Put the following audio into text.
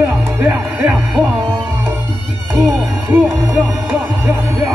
Ya, ya, wah. Ya, ya, ya, ya.